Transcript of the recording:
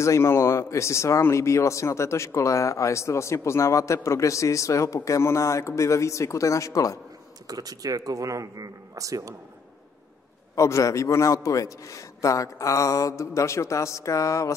Zajímalo, jestli se vám líbí vlastně na této škole a jestli vlastně poznáváte progresi svého Pokémona jakoby ve výcviku tady na škole. Tak určitě jako ono, asi jo, no. Dobře, výborná odpověď. Tak a další otázka.